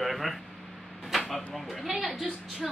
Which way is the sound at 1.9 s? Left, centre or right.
Centre.